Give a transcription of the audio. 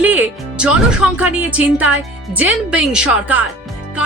জনসংখ্যা নিয়ে চিন্তায় জিনপিং সরকার।